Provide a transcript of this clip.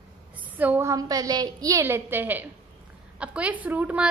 सो हम पहले ये लेते हैं। आपको ये फ्रूट।